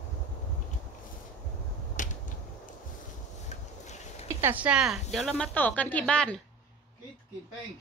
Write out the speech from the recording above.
ตาซาเดี๋ยวเรามาต่อกันที่บ้าน Kitkin.